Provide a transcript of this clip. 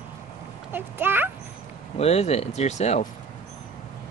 Is that? What is it? It's yourself.